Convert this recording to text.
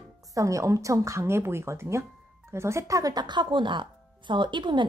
성이 엄청 강해 보이거든요. 그래서 세탁을 딱 하고 나서 입으면